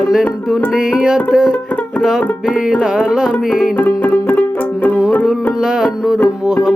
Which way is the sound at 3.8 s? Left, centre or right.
Left.